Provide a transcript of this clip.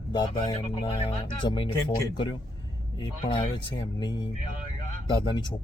દાદા એમના જમાઈને ફોન કર્યો, એ પણ આવે છે. એમની દાદાની છોકરી.